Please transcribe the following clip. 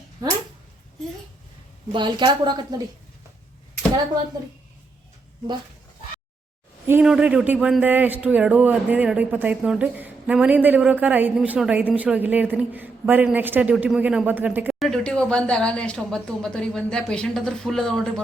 ಹಾಂ, ಬಾ ಅಲ್ಲಿ ಕೆಳಗೆ ಕೊಡಾಕತ್ ನಡಿ, ಕೆಳಗೆ ಕೊಡಾತ್ ನಡಿ ಬಾ. ಈಗ ನೋಡ್ರಿ, ಡ್ಯೂಟಿಗೆ ಬಂದೆ. ಎಷ್ಟು? 2:15, 2:25 ನೋಡ್ರಿ. ನಮ್ಮ ಮನೆಯಿಂದ ಇಲ್ಲಿ ಬರ್ಬೇಕಾರೆ 5 ನಿಮಿಷ ನೋಡ್ರಿ. 5 ನಿಮಿಷ ಒಳಗೆ ಇಲ್ಲೇ ಇರ್ತೀನಿ. ಬರ್ರಿ, ನೆಕ್ಸ್ಟ್ ಡ್ಯೂಟಿ ಮುಗಿನ 9 ಗಂಟೆಗೆ. ಡ್ಯೂಟಿಗೆ ಹೋಗಿ ಬಂದೆ. ಆಗಾನೆ ಎಷ್ಟು? 9, 9:30ಗೆ ಬಂದೆ. ಪೇಷಂಟ್ ಅಂದ್ರೆ ಫುಲ್ ಅದ ನೋಡ್ರಿ.